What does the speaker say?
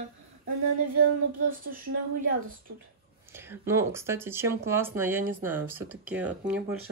Она, наверное, просто что нагулялась тут. Ну, кстати, чем классно, я не знаю. Все-таки вот мне больше.